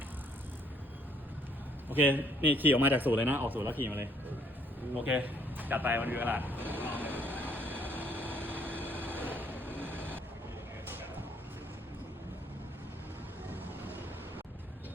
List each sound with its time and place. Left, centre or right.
1.9 s a man's voice: right
3.8 s a man's voice: right
5.0 s vehicle: right